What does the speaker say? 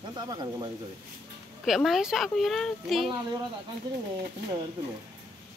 Kan tak makan kemarin sore. Kayak masuk aku ya ngerti. Cuman lali ora tak kancing nih, bener itu loh.